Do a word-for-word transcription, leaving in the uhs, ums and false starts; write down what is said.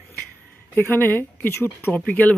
এখানে কিছু ট্রপিক্যাল।